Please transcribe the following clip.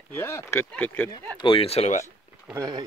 Yeah. Good, good, good. Oh, you're in silhouette.